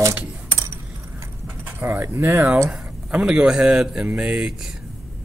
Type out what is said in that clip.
Donkey. All right, now I'm going to go ahead and make